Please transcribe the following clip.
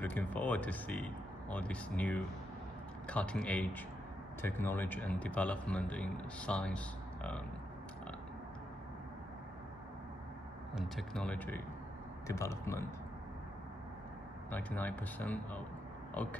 Looking forward to see all this new cutting edge technology and development in science and technology development. 99% of okay.